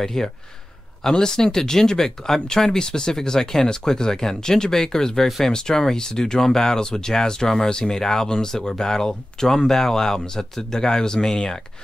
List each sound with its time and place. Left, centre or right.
0.0 s speech: centre